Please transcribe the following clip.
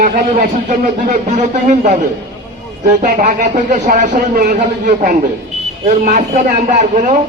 নোয়াখালীবাসীর জন্য দিবে বিরতিহীন ভাবে, যেটা ঢাকা থেকে সরাসরি নোয়াখালী গিয়ে থামবে। এর মাঝখানে আমরা আর কোনো